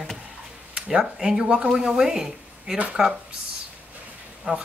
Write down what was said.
Yep, and you're walking away. Eight of Cups.